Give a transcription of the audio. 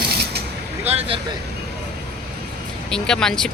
ఇంకా మంచి.